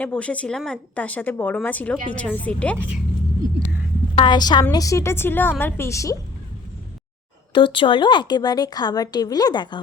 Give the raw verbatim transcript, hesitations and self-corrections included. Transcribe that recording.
বসেছিলাম, আর তার সাথে বড় মা ছিল পিছন সিটে, আর সামনের সিটে ছিল আমার পিসি। তো চলো একেবারে খাবার টেবিলে দেখা।